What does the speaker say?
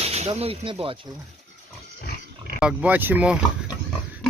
Давно їх не бачили. Так, бачимо.